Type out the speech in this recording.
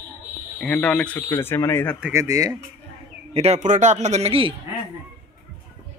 এখানটা অনেক শ্যুট করেছে, মানে এধার থেকে দিয়ে। এটা পুরোটা আপনাদের নাকি? হ্যাঁ হ্যাঁ।